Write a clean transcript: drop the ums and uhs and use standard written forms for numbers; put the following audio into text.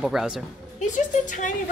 Rabble rouser. He's just a tiny.